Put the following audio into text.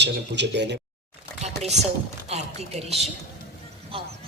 અને પૂજ્ય બેને. આપણે સૌ આરતી કરીશું. આવો.